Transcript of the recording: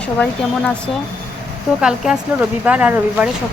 সবাই কেমন আছো? তো কালকে আসলো রবিবার, আর রবিবারে।